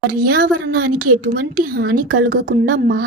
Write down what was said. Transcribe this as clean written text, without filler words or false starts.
పర్యావరణానికి ఎటువంటి హాని కలగకుండా.